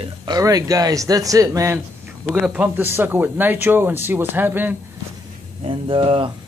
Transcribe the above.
All right, guys, that's it, man. We're gonna pump this sucker with nitro and see what's happening. And